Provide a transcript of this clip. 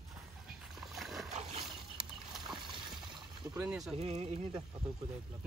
উপরে নিয়ে এসো। এইখিনি দে, অত উপরে।